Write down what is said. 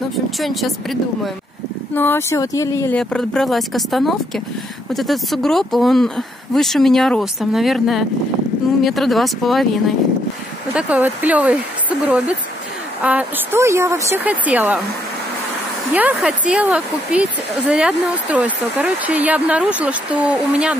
В общем, что-нибудь сейчас придумаем. Ну, а вообще, вот еле-еле я пробралась к остановке. Вот этот сугроб, он выше меня ростом. Наверное, ну, метра 2,5. Вот такой вот клевый сугробец. А что я вообще хотела? Я хотела купить зарядное устройство. Короче, я обнаружила, что у меня